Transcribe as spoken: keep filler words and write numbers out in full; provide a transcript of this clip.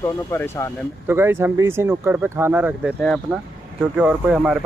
दोनों परेशान हैं। तो गाइस हम भी इसी नुक्कड़ पे खाना रख देते हैं अपना, क्योंकि और कोई हमारे पास।